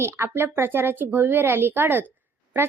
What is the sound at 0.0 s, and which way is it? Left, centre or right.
A woman's voice, right.